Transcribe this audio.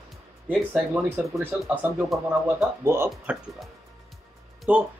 एक cyclonic circulation Assam के ऊपर बना हुआ था, वो अब हट चुका है। तो